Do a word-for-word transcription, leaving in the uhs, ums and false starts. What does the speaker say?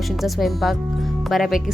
मावशींचा स्वयंपाक बऱ्यापैकी.